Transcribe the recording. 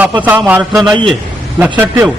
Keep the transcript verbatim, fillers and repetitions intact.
बापाचा हा महाराष्ट्र नाहीये, लक्षात ठेव.